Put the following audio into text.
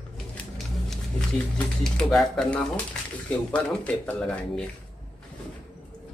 जिस चीज़ को गायब करना हो उसके ऊपर हम पेपर लगाएंगे।